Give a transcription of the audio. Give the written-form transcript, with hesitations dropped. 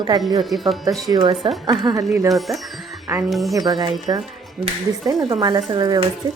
काढली होती, फक्त शिव असं लिहिलं होतं. आणि हे बघा, इथं दिसतंय ना तुम्हाला सगळं व्यवस्थित.